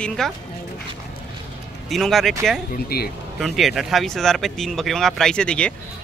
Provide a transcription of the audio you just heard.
तीन का, तीनों का रेट क्या है? 28। 28, 28,000 रुपये तीन बकरियों का प्राइस है। देखिए।